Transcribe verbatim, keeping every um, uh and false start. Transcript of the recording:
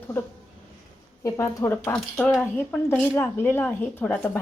थोडं हे पहा, थोडं पातळ आहे पण दही लागलेलं आहे थोडं. आता.